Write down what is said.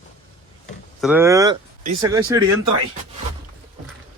तर हे सगळं षडयंत्र आहे.